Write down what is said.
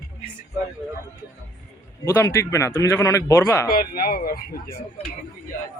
বোতাম টিকবে না, তুমি যখন অনেক ভরবা।